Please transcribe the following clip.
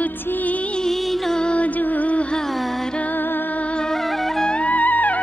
ଜୁହାର।